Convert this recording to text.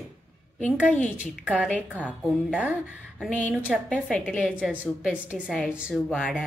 ఇంకా ఈ చిట్కాలే కాకుండా నేను చెప్పే ఫెర్టిలైజర్స్, పెస్టిసైడ్స్ వాడారు.